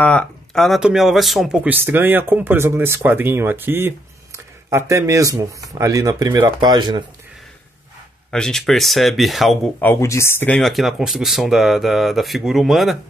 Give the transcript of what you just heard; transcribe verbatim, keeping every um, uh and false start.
A anatomia ela vai soar um pouco estranha, como por exemplo nesse quadrinho aqui, até mesmo ali na primeira página, a gente percebe algo, algo de estranho aqui na construção da, da, da figura humana.